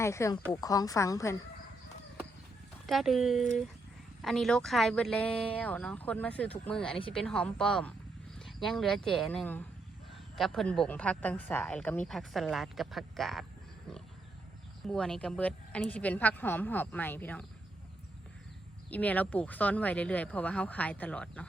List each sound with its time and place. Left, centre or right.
0.0 s speech: centre
2.8 s speech: centre
14.8 s speech: centre
18.9 s speech: centre